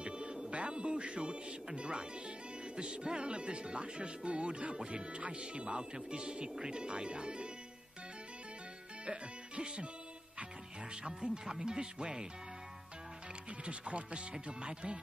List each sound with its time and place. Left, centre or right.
0.0 s music: right
1.8 s speech: right
9.0 s music: right
11.1 s speech: centre
13.7 s speech: right